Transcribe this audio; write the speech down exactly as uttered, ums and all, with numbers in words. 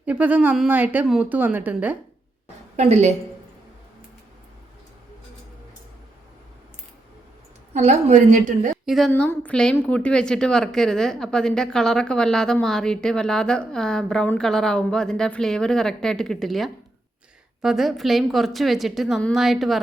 ഇപ്പോൾ ഇത് നന്നായിട്ട് മൂത്ത് വന്നിട്ടുണ്ട്. കണ്ടില്ലേ, നല്ല മുരിഞ്ഞിട്ടുണ്ട്. ഇതൊന്നും ഫ്ലെയിം കൂട്ടി വെച്ചിട്ട് വറുക്കരുത്. അപ്പോൾ അതിന്റെ കളറൊക്കെ വല്ലാതെ മാറിയിട്ട് വല്ലാതെ ബ്രൗൺ കളറാവുമ്പോൾ അതിന്റെ ഫ്ലേവർ കറക്റ്റായിട്ട് കിട്ടില്ല. അപ്പോൾ അത് ഫ്ലെയിം കുറച്ച് വെച്ചിട്ട് നന്നായിട്ട് വറ.